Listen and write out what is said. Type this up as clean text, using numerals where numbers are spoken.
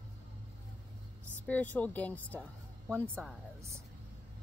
Spiritual Gangsta, one size.